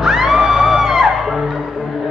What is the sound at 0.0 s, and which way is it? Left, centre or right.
Music, centre.